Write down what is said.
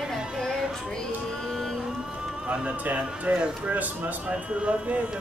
In a pear tree. On the 10th day of Christmas, my true love gave to